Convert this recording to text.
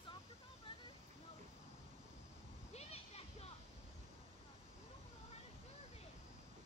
Soccer ball better? No. Give it back up. You don't know how to serve it.